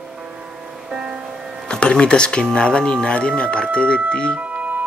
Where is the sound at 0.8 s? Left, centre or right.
Right.